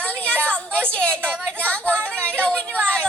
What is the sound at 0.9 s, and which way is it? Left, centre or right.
Speech, centre.